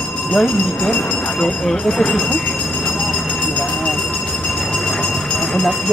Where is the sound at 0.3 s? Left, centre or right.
Left.